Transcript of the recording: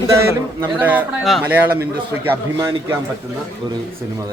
എന്തായാലും നമ്മുടെ മലയാളം ഇൻഡസ്ട്രിക്ക് അഭിമാനിക്കാൻ പറ്റുന്ന ഒരു സിനിമ.